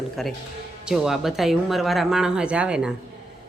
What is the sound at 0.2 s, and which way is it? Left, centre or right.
Speech, centre.